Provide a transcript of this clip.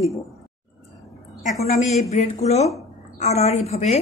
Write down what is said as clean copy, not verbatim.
নিব। এখন আমি এই ব্রেডগুলো আড়াআড়িভাবে।